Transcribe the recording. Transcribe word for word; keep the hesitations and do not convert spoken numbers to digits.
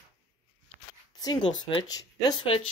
Single switch. This switch.